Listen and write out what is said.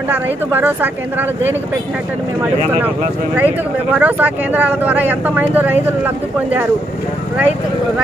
రైతు భరోసా కేంద్రాలు దేనికి పెట్టినట్టని మేము అడుగుతున్నాం. రైతు భరోసా కేంద్రాల ద్వారా ఎంతమంది రైతులు లబ్ధి పొందారు?